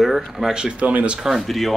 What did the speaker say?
I'm actually filming this current video